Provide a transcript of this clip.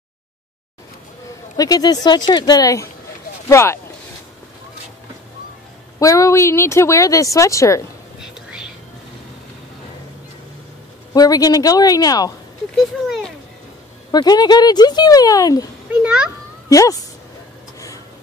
Look at this sweatshirt that I brought. Where will we need to wear this sweatshirt? Where are we going to go right now? To Disneyland. We're going to go to Disneyland. Right now? Yes.